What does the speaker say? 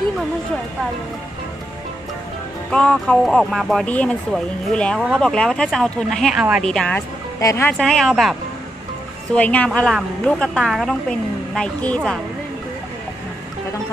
ที่มันสวยกว่าเลย ก็เขาออกมา body มันสวยอย่างนี้อยู่แล้วเขาบอกแล้วว่าถ้าจะเอาทนให้เอา Adidas แต่ถ้าจะให้เอาแบบ สวยงามอลัมลูกกระตาก็ต้องเป็นไนกี้จ้ะ ก็ต้อง